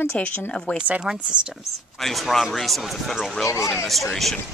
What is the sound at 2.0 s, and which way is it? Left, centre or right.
Speech, centre.